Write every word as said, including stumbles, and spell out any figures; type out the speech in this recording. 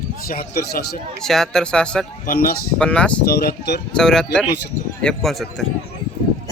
शहात्तर सहासष्ट. शहात्तर सहासष्ट. पन्नास. पन्नास. चौऱ्याहत्तर. चौऱ्याहत्तर. एकोणसत्तर. एकोणसत्तर.